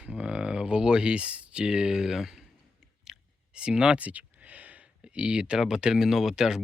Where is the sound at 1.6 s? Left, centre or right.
Centre.